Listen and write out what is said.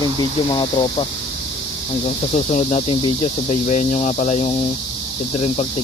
Yung video mga tropa. Hanggang sa susunod nating video, subaybayan nyo nga pala yung rin.